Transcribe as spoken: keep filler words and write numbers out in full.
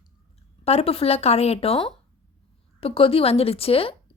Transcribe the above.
பருப்பு ஃபுல்லாக கரையட்டும். இப்போ கொதி வந்துடுச்சு.